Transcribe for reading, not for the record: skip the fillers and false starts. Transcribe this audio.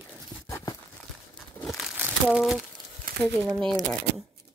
So freaking amazing.